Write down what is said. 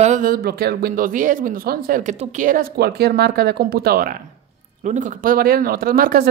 Para desbloquear el Windows 10, Windows 11, el que tú quieras, cualquier marca de computadora. Lo único que puede variar en otras marcas.